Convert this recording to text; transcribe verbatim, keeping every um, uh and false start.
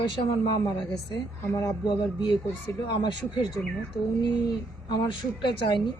বয়সে আমার মা মারা গেছে। আমার আব্বু আবার বিয়ে করছিল আমার সুখের জন্য, তো উনি আমার সুখটা চায়নি।